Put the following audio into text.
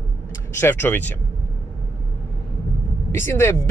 Šefčovićem. Mislim da je